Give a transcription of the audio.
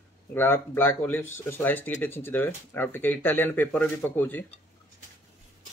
Black olive slice ଟିକେ ଟିକେ ଛିଞ୍ଚି ଦେବେ। ଆଉ ଟିକେ ଇଟାଲିଆନ ପେପର ବି ପକଉଛି।